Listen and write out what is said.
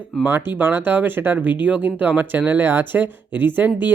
মাটি বানাতে হবে সেটার ভিডিও কিন্তু আমার চ্যানেলে আছে। রিসেন্ট দিয়ে।